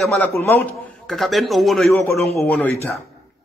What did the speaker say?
malakul mawt, ka ɓen ɗon wonoyi wo ko ɗon o wonoyta.